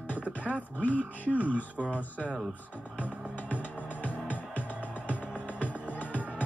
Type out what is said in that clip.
But the path we choose for ourselves.